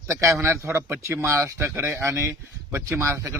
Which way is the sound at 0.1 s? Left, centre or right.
Right.